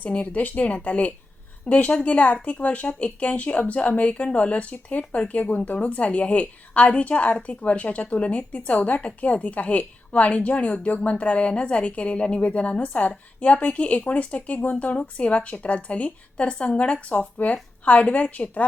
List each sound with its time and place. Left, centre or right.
0.0 s a woman's voice: left